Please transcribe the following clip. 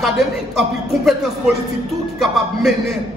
Akademik, anpil konpetans politik tou ki kapab mennen.